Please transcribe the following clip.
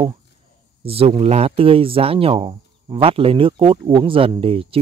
Dùng lá tươi giã nhỏ, vắt lấy nước cốt uống dần để chữa.